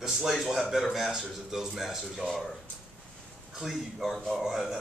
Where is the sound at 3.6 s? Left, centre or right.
Centre.